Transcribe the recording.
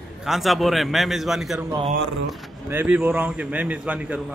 खान साहब बोल रहे हैं मैं मेज़बानी करूंगा और मैं भी बोल रहा हूं कि मैं मेज़बानी करूंगा।